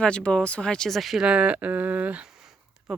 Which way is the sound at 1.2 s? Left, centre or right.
Right.